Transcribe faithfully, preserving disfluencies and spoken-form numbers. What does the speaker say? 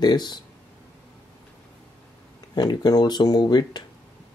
This, and you can also move it.